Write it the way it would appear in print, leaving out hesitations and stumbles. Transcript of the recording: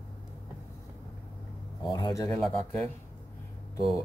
और हर जगह लगा के तो।